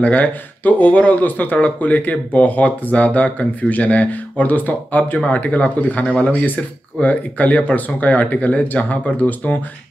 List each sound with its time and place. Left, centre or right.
0.0 s speech: left